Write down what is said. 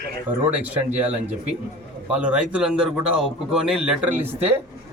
Road extend చేయాలని చెప్పి వాళ్ళు రైతులందరూ కూడా ఒప్పుకొని లెటర్లు ఇస్తే.